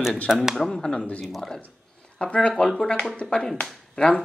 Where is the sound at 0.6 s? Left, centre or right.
Centre.